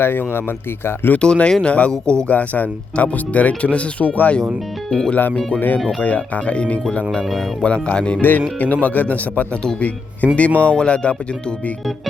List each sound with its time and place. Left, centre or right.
0.0 s speech: left
1.2 s speech: left
4.9 s speech: centre
5.1 s speech: left
6.0 s speech: left
8.2 s speech: left
10.6 s speech: left